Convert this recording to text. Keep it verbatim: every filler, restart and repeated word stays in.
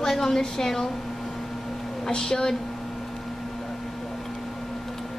Plays on this channel. I should.